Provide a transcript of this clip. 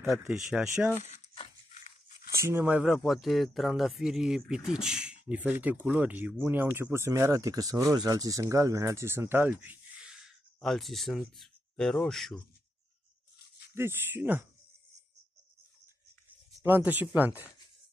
Și așa. Cine mai vrea, poate trandafirii pitici, diferite culori. Unii au început să-mi arate că sunt roz, alții sunt galbeni, alții sunt albi, alții sunt pe roșu. Deci, na. Plante și plante.